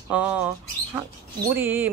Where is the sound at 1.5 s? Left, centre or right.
Centre.